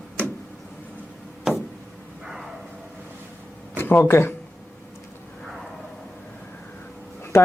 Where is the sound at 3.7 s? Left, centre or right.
Left.